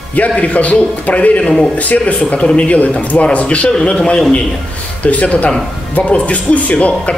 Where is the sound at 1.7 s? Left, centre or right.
Left.